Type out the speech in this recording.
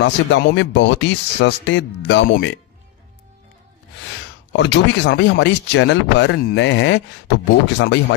मुनासिब दामों में, बहुत ही सस्ते दामों में। और जो भी किसान भाई हमारे इस चैनल पर नए हैं तो वो किसान भाई हमारे।